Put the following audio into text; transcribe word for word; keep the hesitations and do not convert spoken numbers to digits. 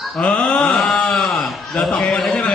เออ เหลือสองคนแล้วใช่ไหม